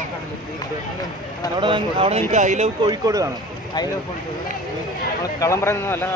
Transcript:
അവിടെ നിങ്ങൾക്ക് I love Kozhikode കാണാം. I love Kozhikode. നമ്മൾ കള്ളം പറയുന്നതല്ല.